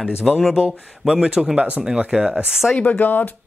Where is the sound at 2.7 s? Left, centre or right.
Left.